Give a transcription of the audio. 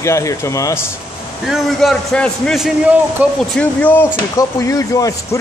You got here, Tomas? Here we got a transmission yoke, a couple tube yokes, and a couple U-joints to put